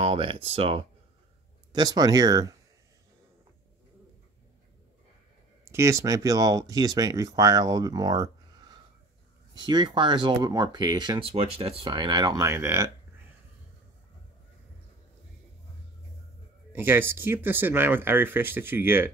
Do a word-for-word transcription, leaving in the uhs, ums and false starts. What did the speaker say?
All that. So this one here, he just might be a little, he just might require a little bit more. He requires a little bit more patience, which that's fine. I don't mind that. And guys, keep this in mind with every fish that you get.